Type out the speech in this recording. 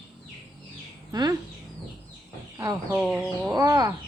หืม โอ้โห